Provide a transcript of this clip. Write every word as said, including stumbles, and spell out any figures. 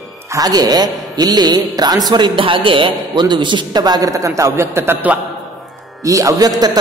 ಹಾಗೆ ಇಲ್ಲಿ ಟ್ರಾನ್ಸ್ಫರ್ ಇದ್ದ ಹಾಗೆ ಒಂದು ವಿಶಿಷ್ಟವಾಗಿರ್ತಕ್ಕಂಥ ಅವ್ಯಕ್ತ ತತ್ವ. ಈ ಅವ್ಯಕ್ತ.